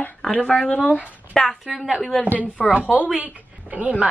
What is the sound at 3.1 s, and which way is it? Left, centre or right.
Speech, right.